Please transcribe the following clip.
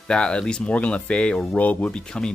That at least Morgan Le Fay or Rogue would be coming